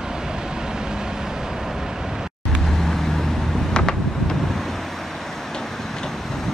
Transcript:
(no speech)